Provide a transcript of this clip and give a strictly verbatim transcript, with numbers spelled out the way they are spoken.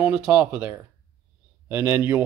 On the top of there. And then you'll